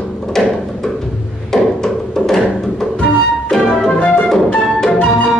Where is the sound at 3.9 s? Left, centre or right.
Left.